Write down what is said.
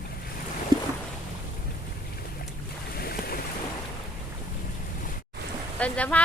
เปิ้นจะพา